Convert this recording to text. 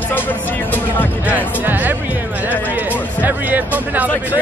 So good to see you coming back again. Yeah, every year, man. Every year. Every year, pumping out the videos.